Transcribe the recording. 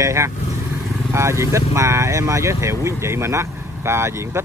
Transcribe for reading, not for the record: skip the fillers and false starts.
Ha. Diện tích mà em giới thiệu quý anh chị mình á là diện tích.